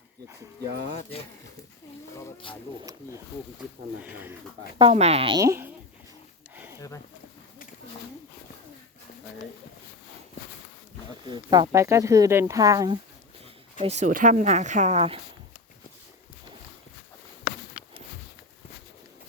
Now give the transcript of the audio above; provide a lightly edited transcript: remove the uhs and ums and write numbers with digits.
สุดยอด เราไปถ่ายรูปที่ผู้พิชิตธนาคารที่ป้าย เป้าหมาย ไป ก็คือ ต่อไปก็คือเดินทาง ไปสู่ถ้ำนาคา